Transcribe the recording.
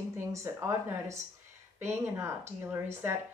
Things that I've noticed being an art dealer is that